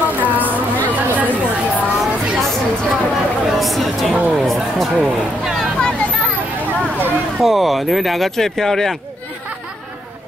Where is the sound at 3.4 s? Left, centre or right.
Centre.